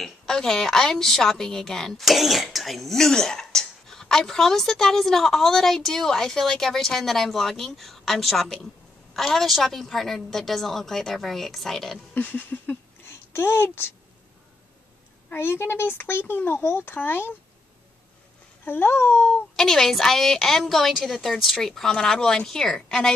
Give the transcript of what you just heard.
Okay, I'm shopping again. Dang it, I knew that! I promise that that is not all that I do. I feel like every time that I'm vlogging, I'm shopping. I have a shopping partner that doesn't look like they're very excited. Gage, are you going to be sleeping the whole time? Hello? Anyways, I am going to the 3rd Street Promenade while I'm here, and I